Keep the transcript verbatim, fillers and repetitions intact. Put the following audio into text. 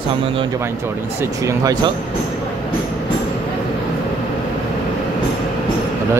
三分钟九百九零四区间快车。好的。